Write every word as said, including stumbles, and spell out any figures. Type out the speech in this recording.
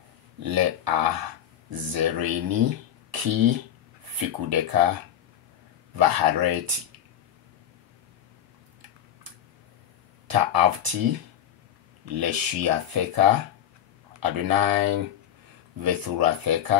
Le'azereni ki fikudeka vahareti. Ta'avti leshuatheka Adonai vethuratheka.